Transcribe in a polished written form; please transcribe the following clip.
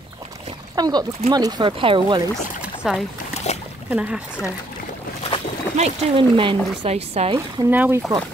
I haven't got the money for a pair of wellies, so I'm gonna have to make do and mend, as they say. And now we've got